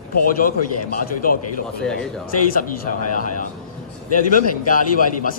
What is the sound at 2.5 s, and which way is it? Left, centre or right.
Speech, left.